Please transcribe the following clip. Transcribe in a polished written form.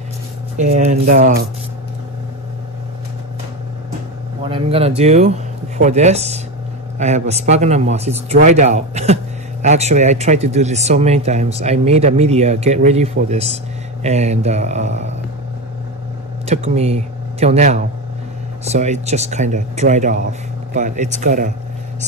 And what I'm gonna do for this, I have a sphagnum moss. It's dried out. Actually, I tried to do this so many times. I made a media get ready for this, and took me till now. So it just kind of dried off, but it's got a